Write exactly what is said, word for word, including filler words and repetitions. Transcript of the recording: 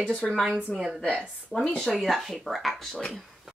It just reminds me of this. Let me show you that paper actually.